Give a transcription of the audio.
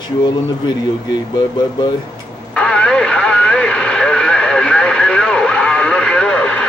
You all in the video gate. Bye, bye, bye. All right, all right. That's nice to know. I'll look it up.